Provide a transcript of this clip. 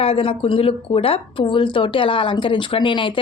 ఆరాధన కుందులకు కూడా పువ్వులతోటి అలా అలంకరించుకున్నాను. నేనైతే.